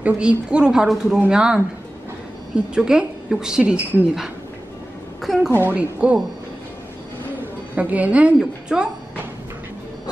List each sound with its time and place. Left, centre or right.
0.0 s a woman's voice: centre
5.2 s a woman's voice: centre
5.6 s a woman's voice: centre
7.7 s a woman's voice: centre